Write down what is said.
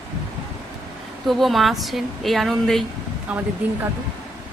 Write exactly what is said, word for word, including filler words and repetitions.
তবুও মা আসছেন, এই আনন্দেই আমাদের দিন কাটুক।